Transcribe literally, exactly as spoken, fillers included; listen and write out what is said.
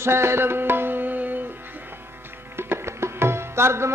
शैलं। करद।